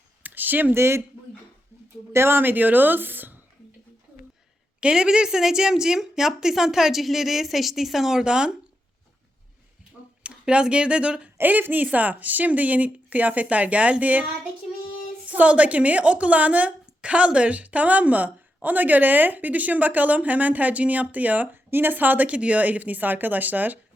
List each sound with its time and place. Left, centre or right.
0.2 s a sound: right
0.7 s speech: right
2.1 s speech: right
4.8 s a woman's voice: centre
10.2 s speech: centre
11.3 s a woman's voice: right
15.3 s a woman's voice: right